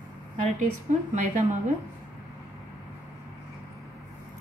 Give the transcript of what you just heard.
அரை டீஸ்பூன் மைதா மாவு.